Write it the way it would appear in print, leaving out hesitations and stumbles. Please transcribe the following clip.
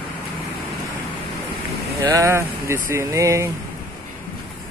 Ya, di sini.